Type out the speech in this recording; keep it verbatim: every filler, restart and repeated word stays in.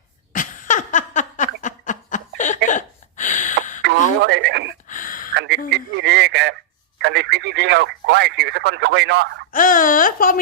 โอ้ย คันที่ผิดอีดีก็คันที่ผิดอีดีก็ขอให้สิวสักคนสวยเนาะ เออพอ